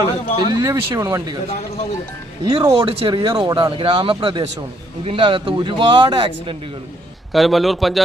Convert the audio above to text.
വലിയ വിഷയമാണ് വണ്ടികൾ. ഈ റോഡ് ചെറിയ റോഡാണ്, ഗ്രാമപ്രദേശമാണ്. ഇതിന്റെ അകത്ത് ഒരുപാട് ആക്സിഡന്റുകൾ. കരുമല്ലൂർ.